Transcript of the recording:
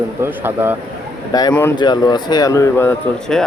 পর্যন্ত সাদা ডায়মন্ড যে আলু আছে, আলুর বাজার চলছে।